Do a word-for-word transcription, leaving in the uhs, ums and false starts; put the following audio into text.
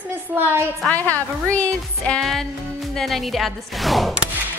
Christmas lights, I have wreaths, and then I need to add the snow.